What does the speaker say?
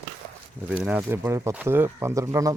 ഇപ്പോൾ ഇതിനകത്ത് ഇപ്പോൾ 10-12 എണ്ണം.